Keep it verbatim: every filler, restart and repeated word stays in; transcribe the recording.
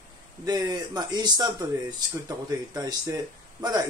で、まあ、インスタントで作ったことに対して、まだ。